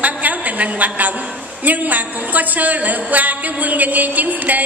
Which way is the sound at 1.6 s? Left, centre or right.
Right.